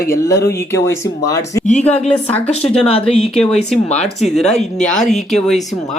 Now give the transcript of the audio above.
ಎಲ್ಲರೂ eKYC ಮಾಡಿಸಿ. ಈಗಾಗಲೇ ಸಾಕಷ್ಟು ಜನ ಆದ್ರೆ eKYC ಮಾಡಿಸಿದೀರಾ. ಇನ್ಯಾರು eKYC.